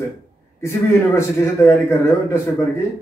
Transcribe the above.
किसी भी यूनिवर्सिटी से तैयारी कर रहे हो एंट्रेंस पेपर की।